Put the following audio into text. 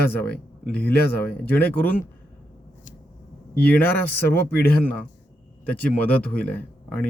जावे, लिहिल्या जावे, जेणेकरून येणाऱ्या सर्व पिढ्यांना त्याची मदत होईल आहे. आणि.